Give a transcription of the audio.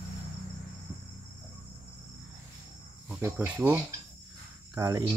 Oke bosku, kali ini.